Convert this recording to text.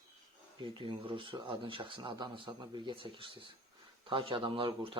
Bir düyün vurursunuz, adın şəxsin adı, anası adına birgə çəkirsiniz. Ta ki adamlar qurtarsın.